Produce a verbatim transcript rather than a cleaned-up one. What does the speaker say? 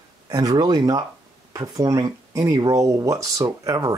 and really not performing any role whatsoever.